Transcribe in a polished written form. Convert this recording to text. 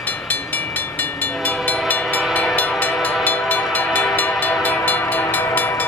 (no speech)